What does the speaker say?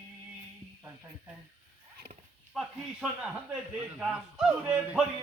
পাখি শোনাবে যে গান সুরে ভরি।